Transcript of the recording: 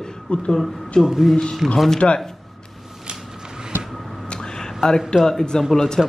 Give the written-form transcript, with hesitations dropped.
উত্তর 24 ঘন্টায়। আরেকটা এক্সাম্পল আছে।